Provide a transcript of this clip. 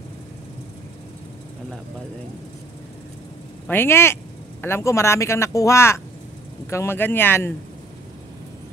Wala pa rin. Pahingi! Alam ko marami kang nakuha. Huwag kang maganyan.